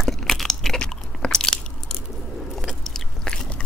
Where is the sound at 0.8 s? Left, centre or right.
Centre.